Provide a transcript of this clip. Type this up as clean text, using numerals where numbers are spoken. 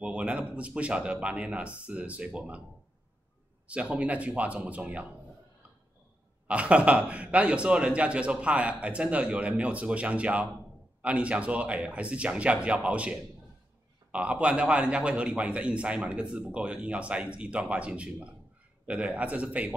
我难道不晓得 banana 是水果吗？所以后面那句话重不重要？啊，当然有时候人家觉得说怕，哎，真的有人没有吃过香蕉，啊，你想说，哎，还是讲一下比较保险，啊，不然的话，人家会合理怀疑你在硬塞嘛，那个字不够，又硬要塞一段话进去嘛，对不对？啊，这是废话。